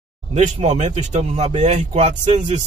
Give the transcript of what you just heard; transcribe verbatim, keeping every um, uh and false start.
Neste momento estamos na B R quatrocentos e